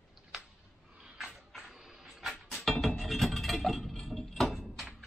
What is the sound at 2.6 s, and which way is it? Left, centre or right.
Glass, centre.